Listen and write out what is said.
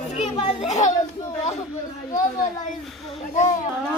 उसके पास उसको वापस वो बोला इसको।